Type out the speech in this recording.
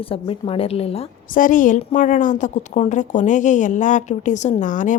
Submit ಮಾಡಿರಲಿಲ್ಲ. ಸರಿ, help ಮಾಡೋಣ ಅಂತ ಕುತ್ಕೊಂಡ್ರೆ ಕೊನೆಗೆ ಎಲ್ಲ ಆ್ಯಕ್ಟಿವಿಟೀಸು ನಾನೇ.